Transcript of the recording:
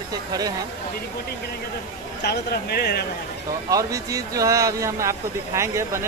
के खड़े हैं। अभी रिपोर्टिंग करेंगे तो चारों तरफ मेरे रहना है। तो और भी चीज़ जो है अभी हम आपको दिखाएंगे, बने।